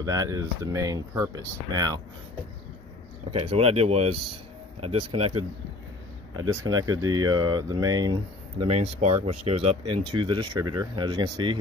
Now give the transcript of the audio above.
That is the main purpose. Now, okay, so what I did was I disconnected the main spark, which goes up into the distributor, as you can see.